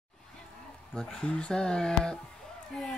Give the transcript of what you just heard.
Look who's up.